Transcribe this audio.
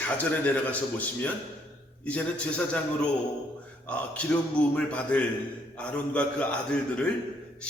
4절에 내려가서 보시면 이제는 제사장으로 기름 부음을 받을 아론과 그 아들들을